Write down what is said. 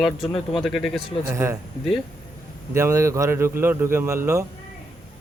বলার জন্য তোমাদেরকে ডেকেছিল আজকে? হ্যাঁ। দিয়ে দিয়ে আমাদেরকে ঘরে ঢুকলো, ঢুকে মারলো।